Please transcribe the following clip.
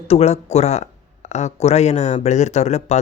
ಎತ್ತುಗಳ ಕುರ, ಆ ಕುರ ಏನು ಬೆಳೆದಿರ್ತಾವಲ್ಲ.